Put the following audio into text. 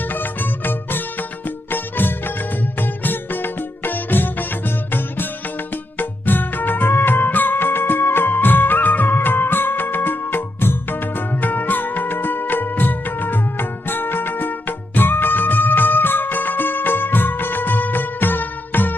(no speech)